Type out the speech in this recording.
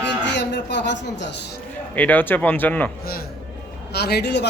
কিনছি আপনার 550। এটা হচ্ছে 55। হ্যাঁ, আর হেডি হলো।